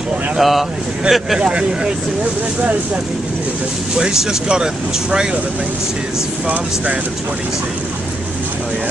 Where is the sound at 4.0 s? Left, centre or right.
Centre.